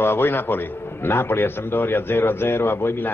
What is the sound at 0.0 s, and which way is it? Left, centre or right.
A man's voice, left.